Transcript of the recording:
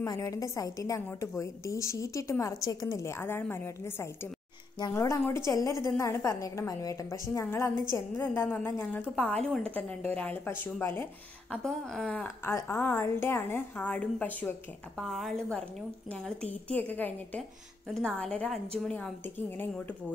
മനുവേട്ടന്റെ സൈറ്റിന്റെ അങ്ങോട്ട് പോയി. ഈ ഷീറ്റിട്ട് മറച്ചേക്കുന്നില്ലേ, അതാണ് മനുവേട്ടന്റെ സൈറ്റ്. ഞങ്ങളോട് അങ്ങോട്ട് ചെല്ലരുതെന്നാണ് പറഞ്ഞേക്കണത് മനുവേട്ടൻ. പക്ഷെ ഞങ്ങൾ അന്ന് ചെന്നത് എന്താന്ന് പറഞ്ഞാൽ ഞങ്ങൾക്ക് പാല് കൊണ്ട് തന്നെ ഉണ്ട് ഒരാൾ, പശുവും പാല്. അപ്പോൾ ആ ആളുടെയാണ് ആടും പശുവൊക്കെ. അപ്പോൾ ആൾ പറഞ്ഞു ഞങ്ങൾ തീറ്റയൊക്കെ കഴിഞ്ഞിട്ട് ഒരു 4:30-5 മണിയാകുമ്പോഴത്തേക്ക് ഇങ്ങനെ ഇങ്ങോട്ട് പോരും.